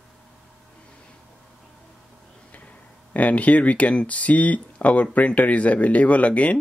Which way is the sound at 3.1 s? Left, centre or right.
Left.